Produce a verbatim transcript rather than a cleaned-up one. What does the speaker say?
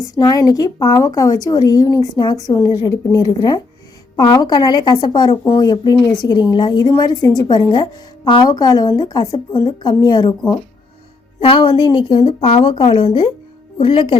நான் இன்றைக்கி பாவக்காய் வச்சு ஒரு ஈவினிங் ஸ்நாக்ஸ் ஒன்று ரெடி பண்ணியிருக்கிறேன். பாவக்காய்னாலே கசப்பாக இருக்கும் எப்படின்னு யோசிக்கிறீங்களா? இது மாதிரி செஞ்சு பாருங்கள். பாவக்காயில் வந்து கசப்பு வந்து கம்மியாக இருக்கும். நான் வந்து இன்றைக்கி வந்து பாவக்காயில் வந்து உருளைக்கிழங்கு.